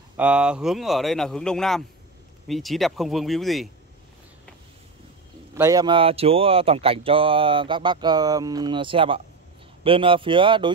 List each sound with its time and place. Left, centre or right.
0.2 s a man's voice: centre
5.5 s speech: centre